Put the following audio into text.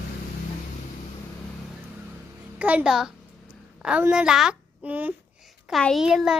കണ്ടോ? അവനോട് ആ കയ്യിലുള്ള.